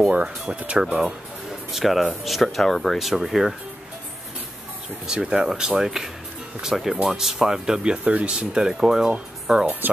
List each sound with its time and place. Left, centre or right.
0.1 s speech: centre
1.7 s speech: centre
5.0 s speech: centre